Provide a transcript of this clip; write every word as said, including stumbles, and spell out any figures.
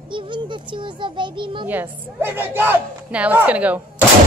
Even the two is a baby, Mommy? Yes. Now it's gonna go.